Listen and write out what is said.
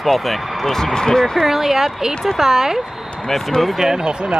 Ball thing. A little superstitious. We're currently up 8-5. I may have to move again. Hopefully not.